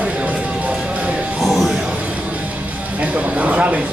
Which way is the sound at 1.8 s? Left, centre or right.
Right.